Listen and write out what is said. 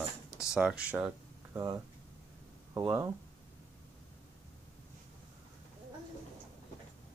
Sasha, hello?